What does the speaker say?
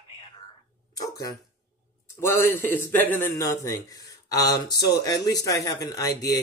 Okay. Well, it's better than nothing. So at least I have an idea.